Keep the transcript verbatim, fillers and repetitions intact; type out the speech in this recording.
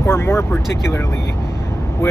Or more particularly,